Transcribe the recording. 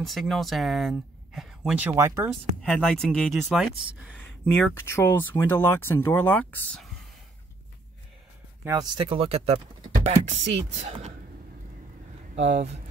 Signals and windshield wipers, headlights and gauges lights, mirror controls, window locks and door locks. Now let's take a look at the back seat of